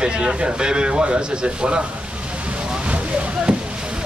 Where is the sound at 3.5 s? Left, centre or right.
Right.